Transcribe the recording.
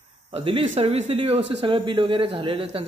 दिली सर्व्हिस दिली व्यवस्थित, सगळं बिल वगैरे झालेलं त्यांचं.